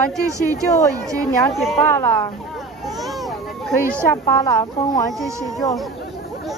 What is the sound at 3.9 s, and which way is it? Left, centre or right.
Speech, centre.